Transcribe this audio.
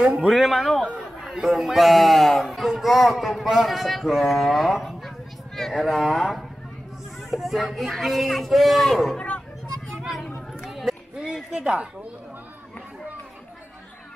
Burine manuk. Tumpeng. Kungko tumpeng sego. Era. Sing iki engko. Iki ta.